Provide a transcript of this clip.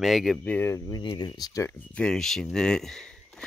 Mega build. We need to start finishing that.